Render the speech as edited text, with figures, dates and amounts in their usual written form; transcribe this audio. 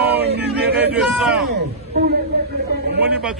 Minerai de sang. Omoni bato.